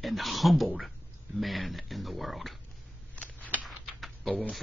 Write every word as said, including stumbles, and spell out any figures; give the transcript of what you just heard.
and humbled man in the world. But we'll